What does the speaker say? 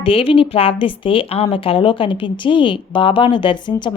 దేవిని ప్రార్థిస్తే ఆమె కలలో కనిపించి బాబాను దర్శించ.